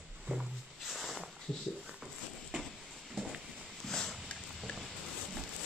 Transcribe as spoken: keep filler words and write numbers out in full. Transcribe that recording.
嗯，谢谢。